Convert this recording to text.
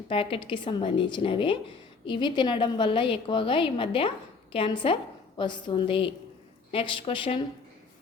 ప్యాకెట్కి సంబంధించినవి. ఇవి తినడం వల్ల ఎక్కువగా ఈ మధ్య క్యాన్సర్ వస్తుంది. Next question.